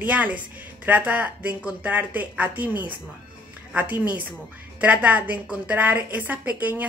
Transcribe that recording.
Trata de encontrarte a ti mismo, a ti mismo. Trata de encontrar esas pequeñas